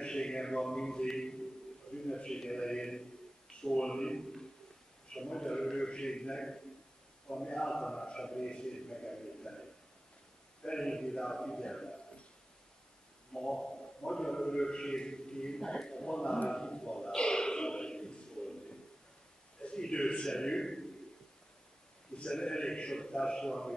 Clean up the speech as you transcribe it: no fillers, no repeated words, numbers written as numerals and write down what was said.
Szükségem van mindig az ünnepség elején szólni, és a magyar örökségnek valami általánosabb részét megemlíteni. Felhívni rá a figyelmet. Ma magyar örökségként a manári hitvallásról szeretnék szólni. Ez időszerű, hiszen elég sok társadalmi